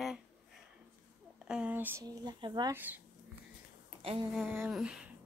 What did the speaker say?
Şeyler var.